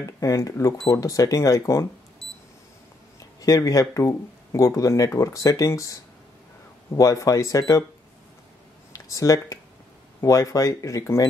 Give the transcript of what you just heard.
And look for the setting icon. Here we have to go to the network settings, Wi-Fi setup, select Wi-Fi recommended.